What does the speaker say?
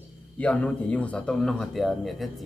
Ib ob hnub ces yeej hu xov tooj noog hais tias niam thiab txiv.